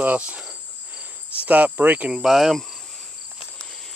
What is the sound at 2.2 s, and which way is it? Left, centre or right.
Speech, centre.